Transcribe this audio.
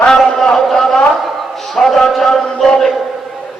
আল্লাহ তাআলা সদাচরণ বলে।